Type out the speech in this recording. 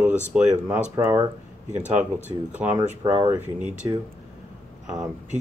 Display of miles per hour. You can toggle to kilometers per hour if you need to.